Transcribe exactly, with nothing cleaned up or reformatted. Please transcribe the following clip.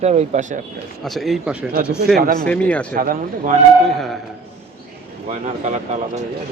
ওই পাশে একটা আছে। আচ্ছা, এই পাশে। আচ্ছা, সেম সেমই আছে। সাদার মধ্যে গয়না। হ্যাঁ হ্যাঁ গয়নার কালারটা আলাদা হয়ে যায়।